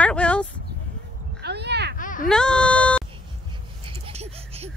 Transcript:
Cartwheels. Oh yeah. No.